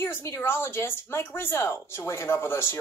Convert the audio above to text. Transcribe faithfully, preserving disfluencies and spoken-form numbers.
Here's meteorologist Mike Rizzo. So waking up with us here.